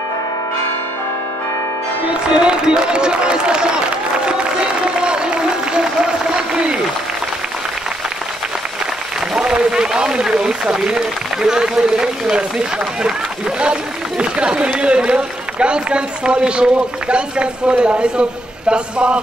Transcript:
Jetzt gewinnt die deutsche Meisterschaft zum 10. Mal im Olympischen Cross Country. Normalerweise umarmen wir uns, Sabine. Wir werden heute denken, wenn wir das nicht machen. Ich gratuliere dir. Ganz, ganz tolle Show, ganz, ganz tolle Leistung. Das war